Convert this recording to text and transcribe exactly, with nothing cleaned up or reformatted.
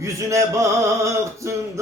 Yüzüne baktım.